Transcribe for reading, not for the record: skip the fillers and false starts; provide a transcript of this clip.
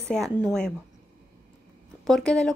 Sea nuevo, porque de lo